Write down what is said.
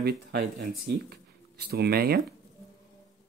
Hide and Seek، استغماية.